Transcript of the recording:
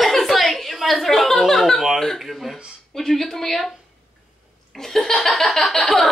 It's like in my throat. Oh my goodness. Would you get them again?